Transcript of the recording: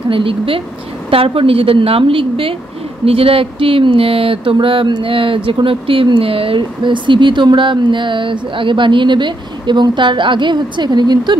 এখানে লিখবে। তারপর নিজেদের নাম লিখবে, নিজেরা একটি তোমরা যে কোনো একটি সিভি তোমরা আগে বানিয়ে নেবে এবং তার আগে হচ্ছে এখানে কিন্তু।